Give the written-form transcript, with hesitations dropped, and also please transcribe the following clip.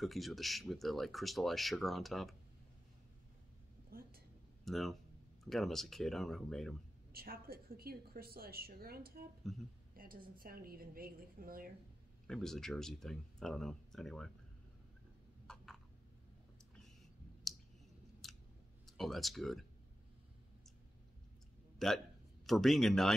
Cookies with the like crystallized sugar on top. What? No. I got them as a kid. I don't know who made them. Chocolate cookie with crystallized sugar on top? Mm-hmm. That doesn't sound even vaguely familiar. Maybe it was a Jersey thing. I don't know. Anyway. Oh, that's good. That, for being a 9.